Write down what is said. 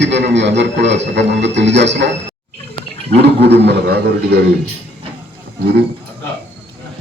నేను మీ అందరికి కూడా సభాముఖంగా తెలియజేస్తున్నాం. గూడు మన రాఘవరెడ్డి గారి ఊరు.